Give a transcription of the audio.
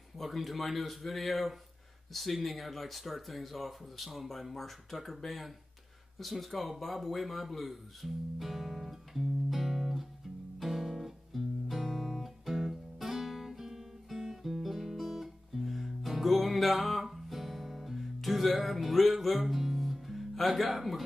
Welcome to my newest video. This evening I'd like to start things off with a song by Marshall Tucker Band. This one's called Bob Away My Blues. I'm going down to that river. I got my